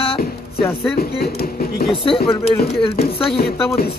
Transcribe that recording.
Se acerque y que sepa el mensaje que estamos diciendo.